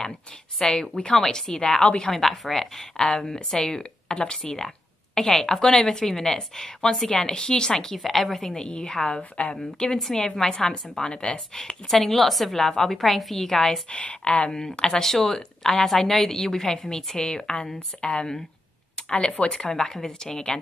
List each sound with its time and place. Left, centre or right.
0.6 s a woman's voice: left
2.0 s a woman's voice: centre; by 7.7 s left
7.7 s a woman's voice: centre
8.0 s a woman's voice: centre
8.5 s a woman's voice: left
10.3 s a woman's voice: centre
10.7 s a woman's voice: left
11.9 s a woman's voice: centre
12.5 s a woman's voice: centre
13.0 s a woman's voice: centre
13.8 s speech: left
14.5 s a woman's voice: centre
19.7 s a woman's voice: centre